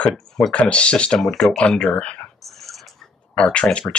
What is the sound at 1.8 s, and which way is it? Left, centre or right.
Speech, left.